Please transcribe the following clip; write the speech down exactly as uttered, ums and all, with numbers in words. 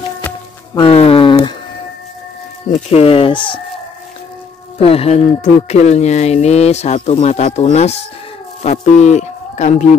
Nah, ini guys, bahan bogelnya ini satu mata tunas, tapi kambium.